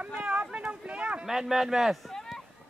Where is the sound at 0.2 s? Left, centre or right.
Right.